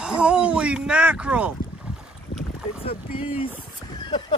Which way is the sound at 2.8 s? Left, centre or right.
Centre.